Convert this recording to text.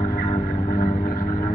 (no speech)